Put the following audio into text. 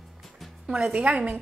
Como les dije, a mí me